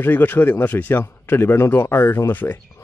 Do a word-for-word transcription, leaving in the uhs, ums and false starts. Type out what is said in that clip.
这是一个车顶的水箱，这里边能装二十升的水。